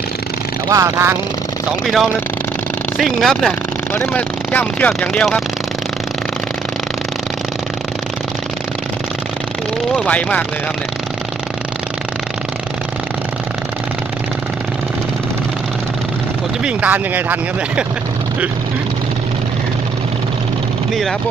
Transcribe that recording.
แต่ว่าทางสองพี่น้องนั้น ซิ่งครับเนี่ยตอนนี้มาย่ำเชือกอย่างเดียวครับ โอ้ยไวมากเลยครับเนี่ย ผมจะวิ่งตามยังไงทันครับเนี่ย นี่แหละครับ